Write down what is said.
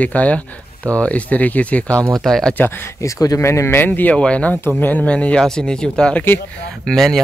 दिखाया। तो इस तरीके से काम होता है। अच्छा, इसको जो मैंने मैन दिया हुआ है ना, तो मैन मैंने यहाँ से नीचे उतार के मैन।